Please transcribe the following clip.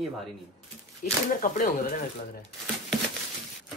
ये भारी नहीं है। इसके अंदर कपड़े होंगे, पता है मेरे को लग रहा है।